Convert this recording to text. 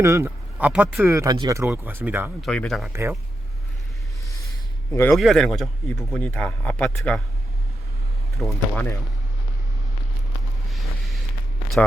는 아파트 단지가 들어올 것 같습니다. 저희 매장 앞에요. 그러니까 여기가 되는 거죠. 이 부분이 다 아파트가 들어온다고 하네요. 자.